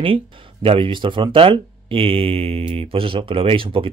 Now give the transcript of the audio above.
Ya habéis visto el frontal y pues eso, que lo veáis un poquito.